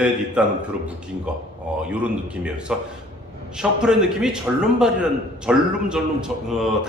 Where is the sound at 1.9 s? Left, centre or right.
Centre.